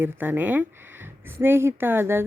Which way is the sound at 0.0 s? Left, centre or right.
Right.